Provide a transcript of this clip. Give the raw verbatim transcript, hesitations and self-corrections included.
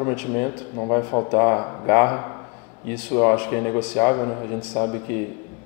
Comprometimento, não vai faltar garra. Isso eu acho que é inegociável, né? A gente sabe que